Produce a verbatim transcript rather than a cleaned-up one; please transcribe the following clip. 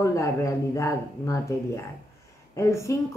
La realidad material. El cinco.